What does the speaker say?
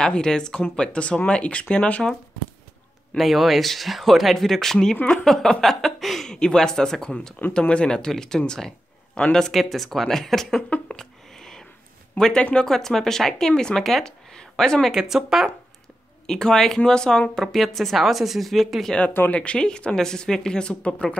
Auch wieder, es kommt bald der Sommer, ich spür ihn schon. Naja, es hat halt wieder geschnieben, aber ich weiß, dass er kommt. Und da muss ich natürlich dünn sein. Anders geht das gar nicht. Wollte euch nur kurz mal Bescheid geben, wie's mir geht. Also, mir geht's super. Ich kann euch nur sagen, probiert es aus. Es ist wirklich eine tolle Geschichte und es ist wirklich ein super Programm.